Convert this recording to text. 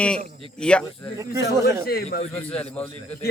या. 21 वर्ष झाले माऊली.